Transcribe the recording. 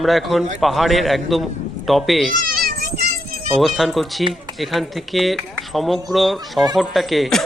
আমরা এখন পাহাড়ের একদম টপে অবস্থান করছি। এখান থেকে সমগ্র শহরটাকে।